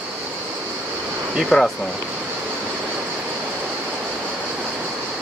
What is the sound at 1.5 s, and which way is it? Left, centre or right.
Speech, centre.